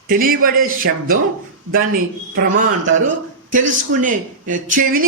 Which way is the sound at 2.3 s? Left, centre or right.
Right.